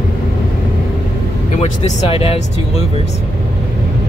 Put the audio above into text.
In which this side has two louvers.